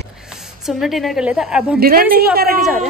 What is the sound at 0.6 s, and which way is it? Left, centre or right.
A woman's voice, centre.